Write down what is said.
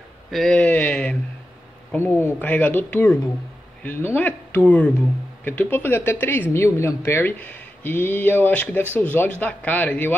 Como carregador turbo. Ele não é turbo, porque turbo pode fazer até 3000 mAh e eu acho que deve ser os olhos da cara. Eu